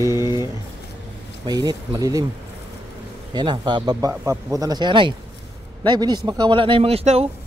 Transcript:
Mainit, malilim. Yan na, pababa, papunta na si Anay. Nay, bilis, makawala na yung mga isda oh.